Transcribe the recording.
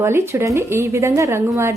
చూడండి, ఈ విధంగా రంగు మారి.